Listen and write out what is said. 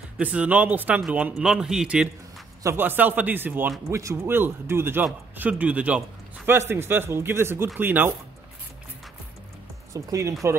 This is a normal standard one, non-heated. So I've got a self-adhesive one, which will do the job, should do the job. So first things first, we'll give this a good clean out. Some cleaning product.